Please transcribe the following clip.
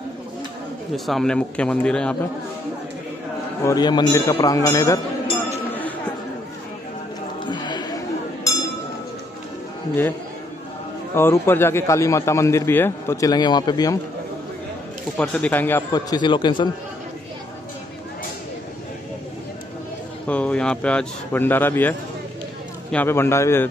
ये सामने मुख्य मंदिर है यहाँ पे, और ये मंदिर का प्रांगण है इधर। ये और ऊपर जाके काली माता मंदिर भी है, तो चलेंगे वहाँ पे भी हम, ऊपर से दिखाएंगे आपको अच्छी सी लोकेशन। तो यहाँ पे आज भंडारा भी है, यहाँ पे भंडारा भी।